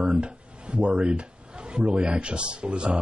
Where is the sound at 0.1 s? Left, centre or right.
Right.